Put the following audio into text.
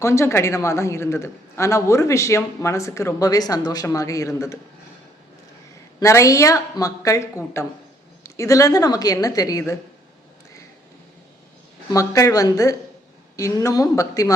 கொஞ்சம் கடினமாக தான் இருந்தது. ஆனால் ஒரு விஷயம் மனசுக்கு ரொம்பவே சந்தோஷமாக இருந்தது, நிறைய மக்கள் கூட்டம். இதுலேருந்து நமக்கு என்ன தெரியுது? மக்கள் வந்து இன்னமும் பக்தி.